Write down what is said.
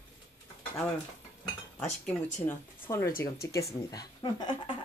나물 맛있게 무치는 손을 지금 찍겠습니다.